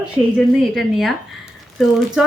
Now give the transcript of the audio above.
সেই জন্যই এটা নেওয়া। তো।